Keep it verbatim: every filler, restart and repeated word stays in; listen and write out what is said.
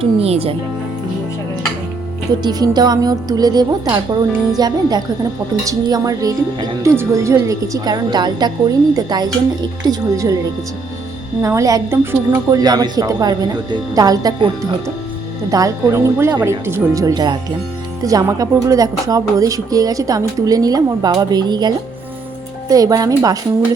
নিয়ে যায়। তো টিফিনটাও আমি ওর তুলে দেবো, তারপর ও নিয়ে যাবে। দেখো এখানে পটল চিংড়ি আমার রেডি। একটু ঝোল ঝোল রেখেছি, কারণ ডালটা করিনি তো তাই জন্য একটু ঝোল ঝোল রেখেছি, নাহলে একদম শুকনো করলে আবার খেতে পারবে না, ডালটা করতে হতো। তো ডাল করিনি বলে আবার একটু ঝোল ঝোলটা রাখলাম। তো জামা কাপড়গুলো দেখো সব রোদে শুকিয়ে গেছে, তো আমি তুলে নিলাম, ওর বাবা বেরিয়ে গেল। তো এবার আমি বাসনগুলো।